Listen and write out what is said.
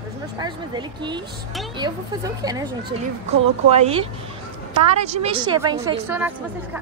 Os meus pais, mas ele quis. E eu vou fazer o quê, né, gente? Ele colocou aí. Para de mexer, vai infeccionar se você ficar...